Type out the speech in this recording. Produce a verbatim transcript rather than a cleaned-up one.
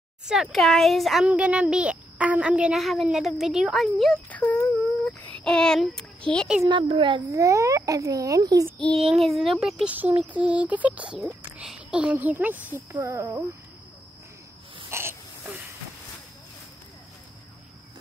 So guys, I'm gonna be um, I'm gonna have another video on YouTube. And here is my brother Evan. He's eating his little breakfast sandwich. This is cute. And here's my hippo.